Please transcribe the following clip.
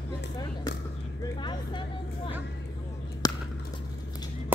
Good service. 5-7-1.